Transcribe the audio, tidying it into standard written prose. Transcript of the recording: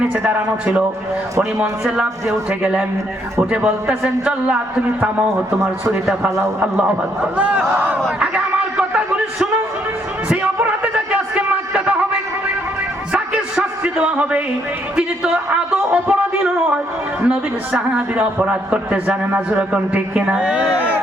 নিচে দাঁড়ানো ছিল, উনি মঞ্চে লাফ দিয়ে উঠে গেলেন। উঠে বলতেছেন, জল্লাদ তুমি থামো, তোমার ছুরিটা ফালাও। আল্লাহু আকবার। আগে আমার কথাগুলি শুনো। সেই অপরাধে যাকে আজকে নাক কাটা হবে, যাকে শাস্তি দেওয়া হবে, তিনি তো আদৌ অপরাধী নয়। নবীর সাহাবীরা অপরাধ করতে জানে না, যেরকম ঠিক কিনা?